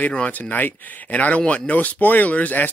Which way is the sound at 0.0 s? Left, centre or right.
Centre.